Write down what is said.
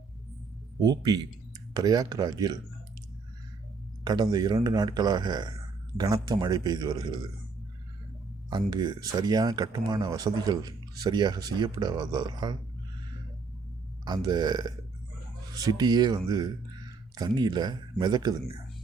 UP பிரயாக்ராஜில் கடந்த 2 நாட்களாக கனத்த மழை பெய்து வருகிறது. அங்கு சரியான கட்டுமான வசதிகள் சரியாக செய்யப்படாததால் அந்த சிட்டியே தண்ணியில் மிதக்குதுங்க.